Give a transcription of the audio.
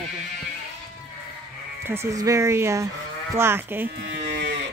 Because he's very black, eh?